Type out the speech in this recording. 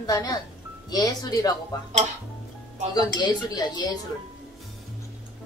한다면 예술이라고 봐. 이건 예술이야, 예술.